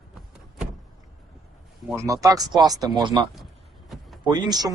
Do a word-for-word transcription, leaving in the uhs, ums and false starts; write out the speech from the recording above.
Можна так скласти, можна по-іншому.